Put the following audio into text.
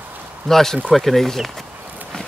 Nice and quick and easy.